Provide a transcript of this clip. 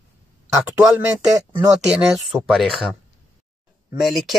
Actualmente no tiene su pareja. Melike.